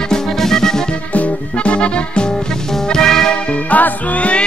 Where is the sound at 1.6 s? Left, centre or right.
Left.